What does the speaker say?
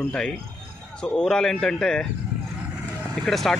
ఉంటాయి. So overall ఏంటంటే ఇక్కడ స్టార్ట్.